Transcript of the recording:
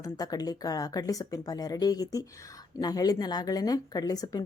ಕಡಲೆ ಸೊಪ್ಪಿನ ಪಲ್ಯ ರೆಡಿ ಆಗೈತಿ. ನಾ ಹೇಳಿದ್ನಲ್ಲ ಆಗಲೇ, ಕಡಲೆ ಸೊಪ್ಪಿನ.